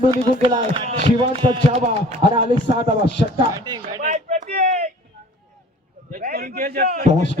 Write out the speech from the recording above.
निघून गेलाय. शिवांचा चावा आणि आले 6 धावा. षटकार. टॉस.